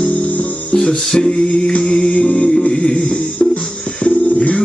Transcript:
To see you.